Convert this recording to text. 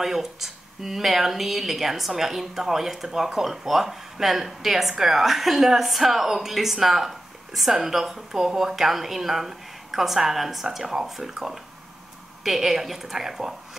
Har gjort mer nyligen som jag inte har jättebra koll på. Men det ska jag lösa och lyssna sönder på Håkan innan konserten så att jag har full koll. Det är jag jättetaggad på.